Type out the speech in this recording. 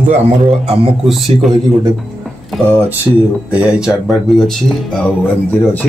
ଆମର ଆମ କୃଷି କହିକି ଗୋଟେ ଅଛି, AI chatbot ବି ଅଛି ଆଉ ଏମିତିରେ ଅଛି।